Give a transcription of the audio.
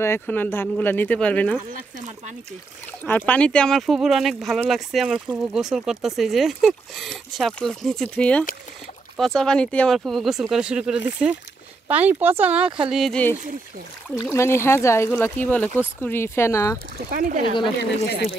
এখন আর ধানগুলা নিতে পারবে না। আর পানিতে আমার ফুবুর অনেক ভালো লাগছে, আমার ফুবু গোসল করতেছে যে শাপলা নিচে ধুইয়া পচা পানিতে আমার ফুবু গোসল করা শুরু করে দিছে। পানি পচা না, খালি এই যে মানে হেজা এগুলা কি বলে কস্তুরি ফেনা এগুলো হয়ে গেছে।